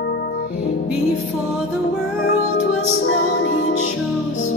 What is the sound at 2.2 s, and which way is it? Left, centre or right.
Music, left.